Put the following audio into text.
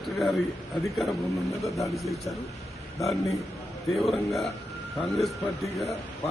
గారి అధికార బృందం మీద దాడి చేశారు. దాన్ని తీవ్రంగా కాంగ్రెస్ పార్టీగా.